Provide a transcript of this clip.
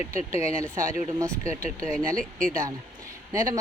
ഇട്ട് കഴിഞ്ഞാൽ, സാരി ഉടുമ്പോൾ സ്കേർട്ട് ഇട്ട് കഴിഞ്ഞാൽ ഇതാണ്. നേരെ.